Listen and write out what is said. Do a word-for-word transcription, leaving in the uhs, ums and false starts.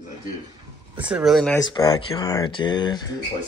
Dude. It's a really nice backyard, dude.